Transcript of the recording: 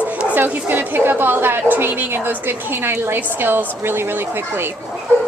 So he's going to pick up all that training and those good canine life skills really, really quickly.